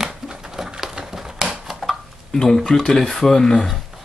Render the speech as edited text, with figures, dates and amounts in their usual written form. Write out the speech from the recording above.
Donc le téléphone.